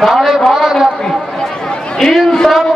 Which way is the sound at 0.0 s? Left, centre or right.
Centre.